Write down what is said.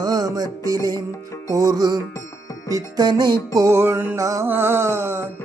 கிராமத்திலே ஒரு பித்தனை போல் நான்.